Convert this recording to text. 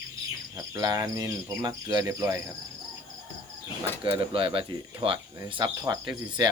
ครับปลานิลผมหมักเกลือเรียบร้อยครับ หมักเกลือเรียบร้อยบาจิทอดซับทอดจังสิแซ่บ